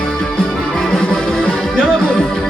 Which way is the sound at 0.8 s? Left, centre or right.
Centre.